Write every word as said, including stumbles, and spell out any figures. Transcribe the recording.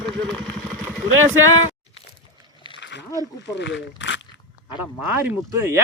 இருக்குது. சுரேஷே, யாரு கூப்பிடுறது? அட மாரி முத்து.